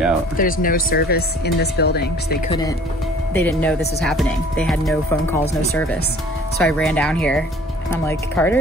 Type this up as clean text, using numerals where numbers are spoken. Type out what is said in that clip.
Out. There's no service in this building, so they didn't know this was happening. They had no phone calls, no service. So I ran down here. I'm like, Carter?